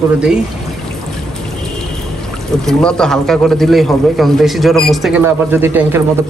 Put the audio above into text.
করে দিই। তো ধুলা তো হালকা করে দিলেই হবে, কারণ বেশি জোরে মুছতে গেলে আবার যদি ট্যাঙ্কের মধ্যে।